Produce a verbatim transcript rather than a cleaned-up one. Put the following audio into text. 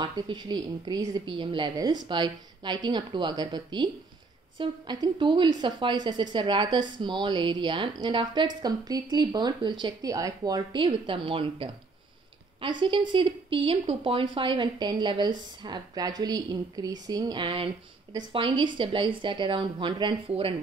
Artificially increase the P M levels by lighting up to agarbatti. So I think two will suffice as it's a rather small area, and after it's completely burnt, we'll check the air quality with the monitor. As you can see, the P M two point five and ten levels have gradually increasing, and it has finally stabilized at around one hundred four and